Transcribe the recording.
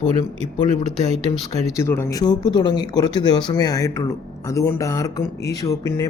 പോലും ഇപ്പോൾ ഇവിടുത്തെ ഐറ്റംസ് കഴിച്ചു തുടങ്ങി. ഷോപ്പ് തുടങ്ങി കുറച്ച് ദിവസമേ ആയിട്ടുള്ളൂ. അതുകൊണ്ട് ആർക്കും ഈ ഷോപ്പിനെ.